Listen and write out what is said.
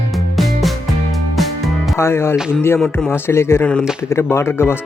Hi all, India மற்றும் ஆஸ்திரேலியாவுக்கு எதிராக நடந்துட்டு இருக்கிற பார்டர் கவாஸ்கர்.